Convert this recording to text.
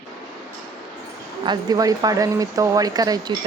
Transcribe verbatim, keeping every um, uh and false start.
आज दिवाळी पाडव्यानिमित्त ओवाळी करायची.